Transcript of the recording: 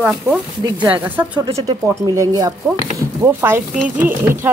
आपको दिख जाएगा। सब छोटे छोटे पॉट मिलेंगे आपको। वो 5 kg, 800।